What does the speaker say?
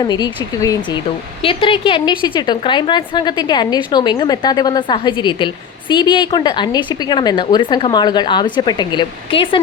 നിരീക്ഷിക്കുകയും ചെയ്തു. എത്രയൊക്കെ അന്വേഷിച്ചിട്ടും ക്രൈംബ്രാഞ്ച് സംഘത്തിന്റെ അന്വേഷണവും എങ്ങും എത്താതെ വന്ന സാഹചര്യത്തിൽ CBI കൊണ്ട് അന്വേഷിപ്പിക്കണമെന്ന് ഒരു സംഘം ആളുകൾ ആവശ്യപ്പെട്ടെങ്കിലും കേസ്.